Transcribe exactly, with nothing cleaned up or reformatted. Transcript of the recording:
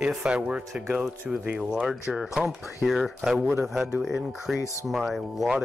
If I were to go to the larger pump here, I would have had to increase my wattage.